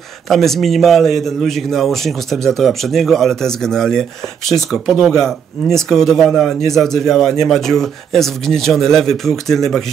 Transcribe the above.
Tam jest minimalny jeden luzik na łączniku stabilizatora przedniego, ale to jest generalnie wszystko. Podłoga nieskorodowana, niezardzewiała, nie ma dziur, jest wgnieciony lewy próg tylny, bo jakiś